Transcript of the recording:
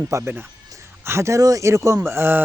পাবে না। হাজারো এরকম।